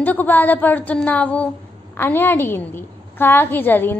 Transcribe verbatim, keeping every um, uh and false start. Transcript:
ఎందుకు బాధపడుతున్నావు అని అడిగింది. కాకి జరిగిన.